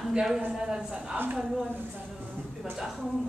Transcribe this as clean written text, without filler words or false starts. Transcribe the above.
Gary hat leider seinen Arm verloren und seine Überdachung.